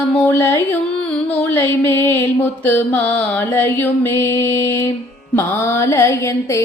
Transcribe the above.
முலையும் முலை மேல் முத்து மாலையுமே. மாலையன்.